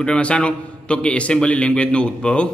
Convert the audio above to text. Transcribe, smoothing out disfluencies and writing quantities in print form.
કોમ્પ્યુટરમાં શાનો? તો કે એસેમ્બલી લેંગ્વેજનો ઉદ્ભવ.